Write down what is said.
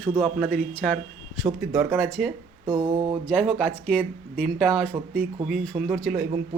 শুধু আপনাদের ইচ্ছার শক্তির দরকার আছে। তো যাই হোক, আজকে দিনটা সত্যিই খুবই সুন্দর ছিল এবং।